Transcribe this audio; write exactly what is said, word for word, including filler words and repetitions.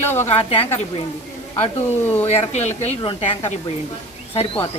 ఒక ఆరు ట్యాంకర్లు పోయండి, అటు ఎరకలకి వెళ్ళి రెండు ట్యాంకర్లు పోయండి, సరిపోతాయి.